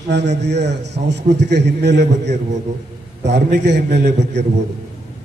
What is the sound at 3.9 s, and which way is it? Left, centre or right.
Speech, right.